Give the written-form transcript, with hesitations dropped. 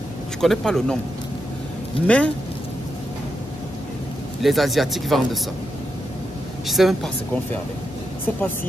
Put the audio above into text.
Je ne connais pas le nom. Mais les Asiatiques vendent ça. Je ne sais même pas ce qu'on fait avec. Je ne sais pas si